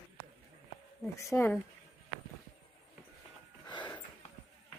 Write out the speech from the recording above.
দেখছেন?